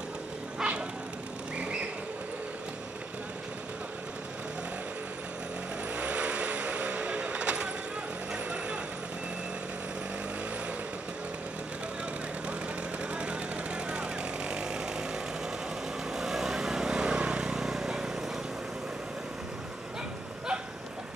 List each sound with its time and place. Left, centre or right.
0.6 s bow-wow: centre
1.6 s a sound: centre
5.9 s vehicle: right
13.1 s vehicle: centre
16.1 s vehicle: centre